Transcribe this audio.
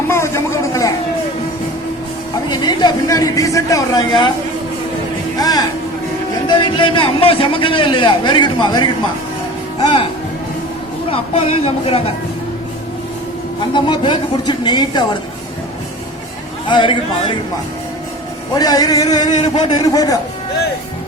அம்மாவை சமக்க விடுங்கள. அவங்க நீட்டா பின்னாடி டீசெண்டா வர்றாங்க. எந்த வீட்லயுமே அம்மா சமக்கவே இல்லையா? Very குட்மா, very குட்மா. பூரா அப்பா தான் சமக்கிறாங்க. அந்த அம்மா பேக்கு பிடிச்சிட்டு நீட்டா வருது. Very குட்மா, very குட்மா. ஓடியா, இரு இரு இரு இரு, போட்டு இரு போட்டு.